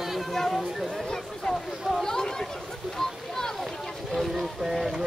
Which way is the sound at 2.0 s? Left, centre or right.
Centre.